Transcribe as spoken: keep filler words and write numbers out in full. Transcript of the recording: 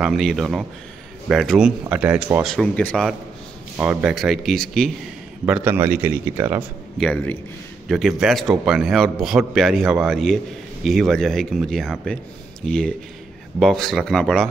सामने ये दोनों bedroom attach washroom के साथ और बैक साइड की इसकी बर्तन वाली गली की तरफ गैलरी, जो कि वेस्ट ओपन है और बहुत प्यारी हवा आ रही है। यही वजह है कि मुझे यहाँ पे ये बॉक्स रखना पड़ा।